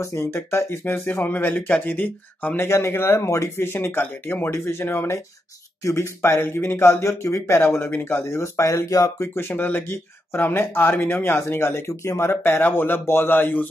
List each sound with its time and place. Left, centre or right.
0.0 s speech: left
2.7 s speech: left
4.5 s speech: left
9.3 s speech: left